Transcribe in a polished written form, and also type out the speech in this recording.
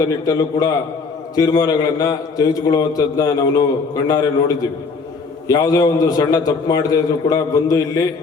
ನಿಟ್ಟಲ್ಲೂ ಕೂಡ ತೀರ್ಮಾನಗಳನ್ನು ತೆಗೆದುಕೊಳ್ಳುವಂಥದ್ದನ್ನ ನಾವು ಕಣ್ಣಾರೆ ನೋಡಿದ್ದೀವಿ. ಯಾವುದೇ ಒಂದು ಸಣ್ಣ ತಪ್ಪು ಮಾಡದೇ ಇದ್ರೂ ಕೂಡ ಬಂದು ಇಲ್ಲಿ.